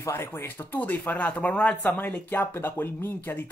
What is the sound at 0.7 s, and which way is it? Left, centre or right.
Speech, centre.